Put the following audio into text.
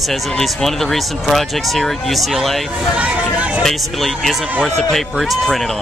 Says at least one of the recent projects here at UCLA basically isn't worth the paper it's printed on.